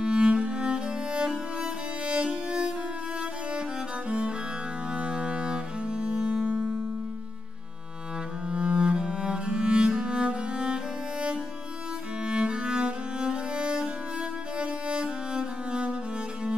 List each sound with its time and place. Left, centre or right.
0.0 s music: right
4.9 s cello: right
6.4 s music: right
8.5 s music: right